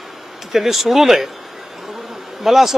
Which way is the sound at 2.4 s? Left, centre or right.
Centre.